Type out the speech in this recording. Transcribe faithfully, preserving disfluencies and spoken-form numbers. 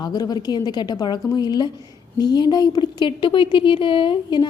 ஆகுற வரைக்கும் எந்த கெட்ட பழக்கமும் இல்லை. நீ ஏன்டா இப்படி கெட்டு போய் திரியிற என.